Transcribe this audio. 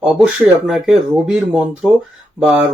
অবশ্যই আপনাকে রবির মন্ত্র বা